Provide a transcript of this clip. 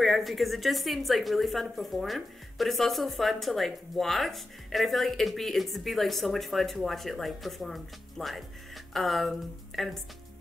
Choreography because it just seems like really fun to perform, but it's also fun to like watch, and I feel like it'd be like so much fun to watch it like performed live. And